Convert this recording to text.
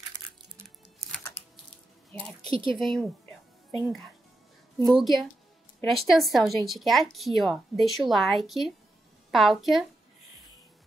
É aqui que vem o Umbreon. Vem cá. Lugia. Presta atenção, gente, que é aqui, ó. Deixa o like. Palkia.